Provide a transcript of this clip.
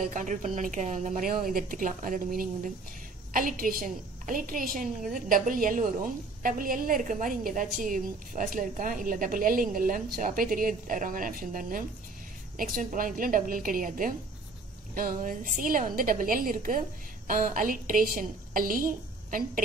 Contribute பண்ண நினைக்கிறேன், அந்த மாதிரியும் இது எடுத்துக்கலாம். அதோட மீனிங் வந்து அலிட்ரேஷன். அலிட்ரேஷனுங்கிறது டபுள் எல் வரும். டபுள் எல்ல இருக்கிற மாதிரி இங்கே ஏதாச்சும் ஃபர்ஸ்ட்ல இருக்கா? இல்லை, டபுள் எல் இங்கே இல்லை. ஸோ அப்போயே தெரியும் இது ராங்கான ஆப்ஷன் தானே. நெக்ஸ்ட் ஒன் போகலாம். இதுலையும் டபுள் எல் கிடையாது. சியில் வந்து டபுள் எல் இருக்குது. Alliteration, Ali and.